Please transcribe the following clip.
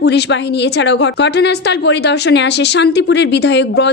Police বাহিনী। এছাড়াও ঘটনাস্থল পরিদর্শনে আসে শান্তিপুরের বিধায়ক।